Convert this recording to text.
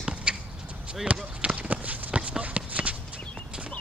There you go, bro. Up.